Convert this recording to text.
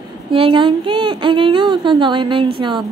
లేదంటే ఏదైనా ఒక గవర్నమెంట్ జాబ్.